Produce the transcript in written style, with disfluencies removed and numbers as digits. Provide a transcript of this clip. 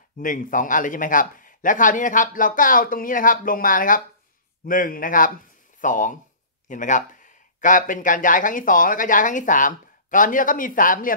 1 2 อันเลยใช่ไหมครับ และคราวนี้นะครับ เราก็เอาตรงนี้นะครับ ลงมานะครับ1นะครับ2เห็นไหมครับ ก็เป็นการย้ายครั้งที่2แล้วก็ย้ายครั้งที่3ตอนนี้เราก็มีสามเหลี่ยม